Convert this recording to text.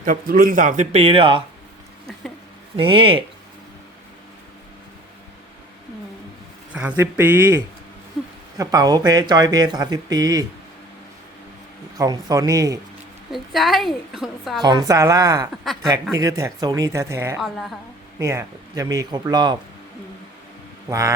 กับรุ่น30 ปีด้วยเหรอ นี่30 ปี กระเป๋าเพจอยเพ30 ปี ของโซนี่ ไม่ใช่ของซาร่า ของซาร่า tag นี่คือ tag โซนี่แท้ อ๋อเหรอ ๆ เนี่ย จะมีครบรอบ อืม ว้า